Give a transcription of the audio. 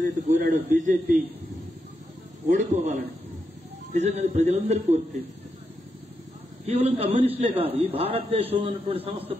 ఏదైతే కోరాడో బీజేపీ ఓడిపోవాలని, నిజంగా ప్రజలందరూ కోరిక. కేవలం కమ్యూనిస్టులే కాదు, ఈ భారతదేశంలో ఉన్నటువంటి సమస్త